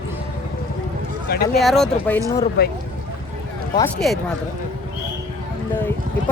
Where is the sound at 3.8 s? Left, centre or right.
Centre.